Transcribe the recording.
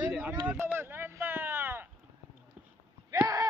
Lamba.